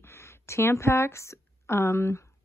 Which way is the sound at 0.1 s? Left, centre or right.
Left.